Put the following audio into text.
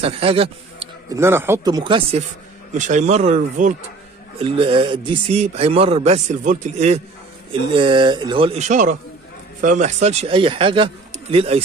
حاجة ان أنا أحط مكثف مش هيمرر الفولت ال DC، هيمرر بس الفولت الايه اللي هو الإشارة، فما يحصلش اي حاجة لل IC.